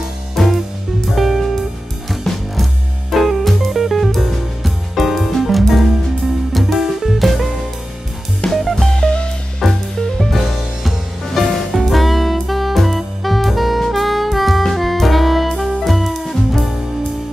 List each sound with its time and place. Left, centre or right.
1.1 s music: centre
8.9 s music: left
9.6 s music: centre
10.3 s music: centre